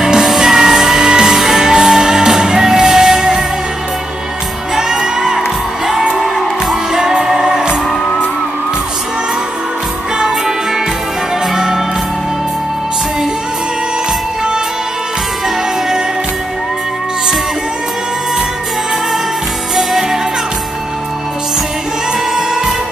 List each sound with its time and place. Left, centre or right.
0.2 s music: centre
4.7 s music: centre
6.1 s music: centre
10.1 s music: centre
11.5 s music: centre
19.7 s music: centre
22.3 s music: centre